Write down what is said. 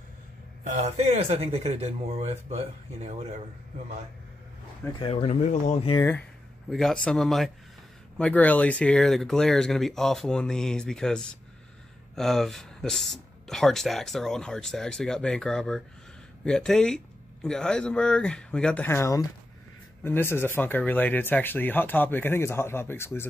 Thanos, I think they could have did more with, but, you know, whatever. Who am I? Okay, we're going to move along here. We got some of my Grailies here. The glare is going to be awful on these because of the hard stacks. They're all in hard stacks. We got Bank Robber. We got Tate. We got Heisenberg. We got the Hound. And this is a Funko related. It's actually Hot Topic. I think it's a Hot Topic exclusive.